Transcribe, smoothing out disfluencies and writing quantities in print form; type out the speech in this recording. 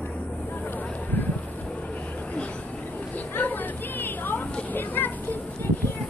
OMG, all the kids have to sit here.